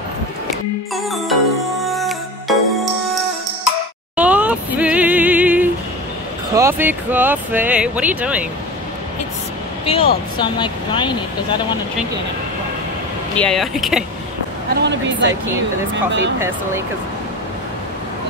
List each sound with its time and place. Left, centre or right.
1.8 s music: centre
4.2 s a sound: centre
6.5 s speech: centre
9.8 s speech: centre
13.4 s speech: centre
14.8 s speech: right
16.3 s speech: centre